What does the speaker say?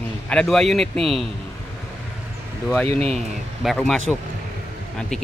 Nih, ada dua unit nih. Dua unit baru masuk. Nanti.